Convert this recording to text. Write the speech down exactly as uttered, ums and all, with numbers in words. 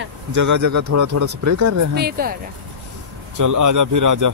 जगह जगह थोड़ा थोड़ा स्प्रे कर रहे हैं। स्प्रे कर रहा है। चल आजा फिर आजा।